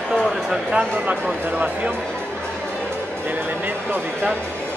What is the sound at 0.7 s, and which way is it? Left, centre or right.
Speech, right.